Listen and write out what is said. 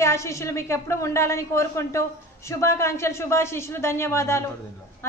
ఆశీస్సులు మీకు ఎప్పుడూ ఉండాలని కోరుకుంటూ శుభాకాంక్షలు, శుభాశీస్సులు, ధన్యవాదాలు.